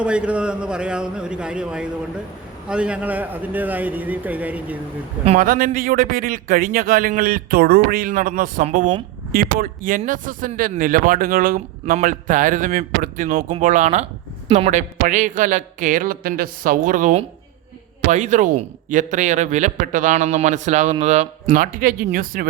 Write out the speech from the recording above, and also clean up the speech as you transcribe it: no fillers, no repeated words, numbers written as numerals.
വൈകൃതം എന്ന് പറയാവുന്ന ഒരു കാര്യമായതുകൊണ്ട് അത് ഞങ്ങൾ അതിന്റേതായ രീതിയിൽ കൈകാര്യം ചെയ്ത് തീർക്കുക. മതനിന്ദയുടെ പേരിൽ കഴിഞ്ഞ കാലങ്ങളിൽ തൊടുപുഴയിൽ നടന്ന സംഭവവും ഇപ്പോൾ NSSന്റെ നിലപാടുകളും നമ്മൾ താരതമ്യപ്പെടുത്തി നോക്കുമ്പോഴാണ് നമ്മുടെ പഴയകാല കേരളത്തിന്റെ സൗഹൃദവും പൈതൃകവും എത്രയേറെ വിലപ്പെട്ടതാണെന്ന് മനസ്സിലാകുന്നത്. നാട്ടുരാജ്യം ന്യൂസിന്.